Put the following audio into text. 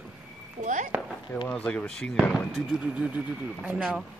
What? Yeah, one was like a machine gun. It went do do do do do do do. I know.